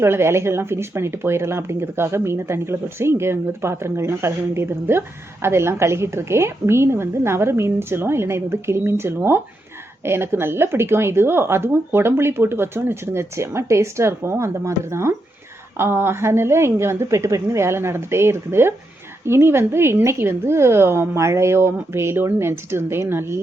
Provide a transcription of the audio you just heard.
உள்ள வேலைகள்லாம் ஃபினிஷ் பண்ணிட்டு போயிடலாம் அப்படிங்கிறதுக்காக மீனை தண்ணிக்குள்ளே போட்டு இங்கே வந்து பாத்திரங்கள்லாம் கழுக வேண்டியது இருந்து அதெல்லாம் கழுகிட்டு இருக்கேன். மீன் வந்து நவர மீன் சொல்லுவோம், இல்லைன்னா இது வந்து கிளி மீன் சொல்லுவோம். எனக்கு நல்லா பிடிக்கும் இது. அதுவும் குடம்புளி போட்டு வச்சோன்னு வச்சுடுங்க, செம்ம டேஸ்ட்டாக இருக்கும். அந்த மாதிரி தான். அதனால் இங்கே வந்து பெட்டு பெட்டுன்னு வேலை நடந்துகிட்டே இருக்குது. இனி வந்து இன்றைக்கி வந்து மழையோ வெயிலோன்னு நினச்சிட்டு இருந்தேன். நல்லா.